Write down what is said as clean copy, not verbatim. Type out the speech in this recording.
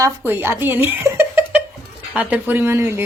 কই আদি এনে হাতের পরিমাণ হইলে।